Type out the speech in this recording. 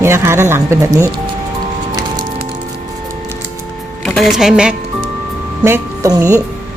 นี่นะคะ ด้านหลังเป็นแบบนี้ เราก็จะใช้แม็กตรงนี้